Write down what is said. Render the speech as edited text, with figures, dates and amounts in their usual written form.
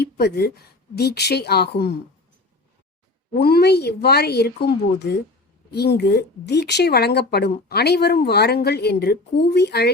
அழைப்பது தீக்ஷை ஆகும். உண்மை இவ்வாறு இருக்கும்போது இங்கு தீக்ஷை வழங்கப்படும், அனைவரும் வாருங்கள் என்று கூவி.